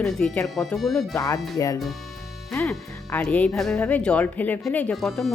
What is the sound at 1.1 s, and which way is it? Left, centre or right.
Speech, centre.